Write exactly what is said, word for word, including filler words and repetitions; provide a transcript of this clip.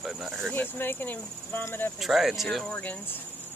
I'm not hurting it. He's making him vomit up his inner Trying to. organs.